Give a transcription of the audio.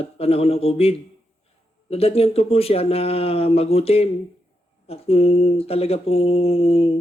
Panahon ng COVID. Nadatngan ko po siya na magutim at talaga pong